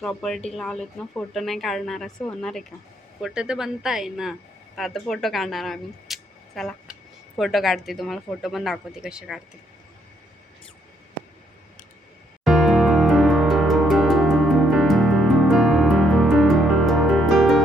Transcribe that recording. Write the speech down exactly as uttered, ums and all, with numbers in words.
प्रॉपर्टीला आलोत ना, फोटो नाही काढणार असं होणार आहे का? फोटो तर बनता आहे ना. तर आता फोटो काढणार आम्ही. चला, फोटो काढते, तुम्हाला फोटो पण दाखवते कसे काढते.